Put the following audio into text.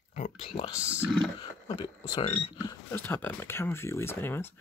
Or plus. Sorry, that's how bad my camera view is, but anyways.